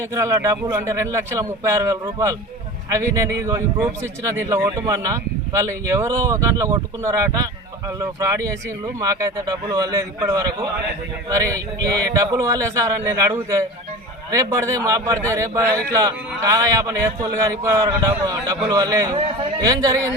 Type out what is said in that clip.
ఎకరాల డబ్బులు అంటే 2,36,000 రూపాయలు. అవి నేను ఈ ప్రూఫ్స్ ఇచ్చిన దీంట్లో కొట్టమన్నా వాళ్ళు ఎవరో ఒక దాంట్లో కొట్టుకున్నారట, వాళ్ళు ఫ్రాడ్ చేసిండ్రు, మాకైతే డబ్బులు వల్లేదు ఇప్పటి వరకు. మరి ఈ డబ్బులు వాళ్ళే సార్ అని నేను అడిగితే రేపు పడితే మాపు పడితే రేపు ఇట్లా కాలయాపన చేస్తున్నారు, కానీ ఇప్పటి వరకు డబ్బులు వల్లేదు. ఏం జరిగింది?